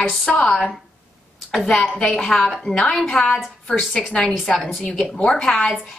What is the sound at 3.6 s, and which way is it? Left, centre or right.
Speech, centre.